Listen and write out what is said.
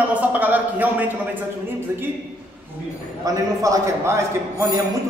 Mostrar pra galera que realmente é 97mm aqui. Pra nem não falar que é mais, que, mano, é muito.